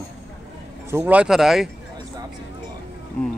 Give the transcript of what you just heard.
สูงร้อยเท่าไหร่ 130